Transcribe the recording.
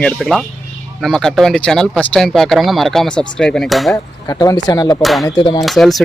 எடுத்துக்கலாம். நம்ம Kattavandi channel first time பார்க்குறவங்க மறக்காமல் சப்ஸ்கிரைப் பண்ணிக்கோங்க. கட்டவண்டி சேனலில் போடுற அனைத்து விதமான சேல்ஸ்.